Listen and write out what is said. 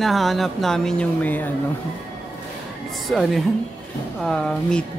Nahanap namin yung may ano, so, ano yun? Meat.